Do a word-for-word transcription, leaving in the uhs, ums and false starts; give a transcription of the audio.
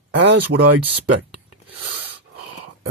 As what I expected.